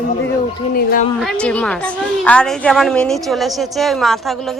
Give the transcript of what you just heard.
থেকে উঠে নিলাম হচ্ছে মাছ। আর এই যে আমার মেনি চলে এসেছে, ওই মাথাগুলো।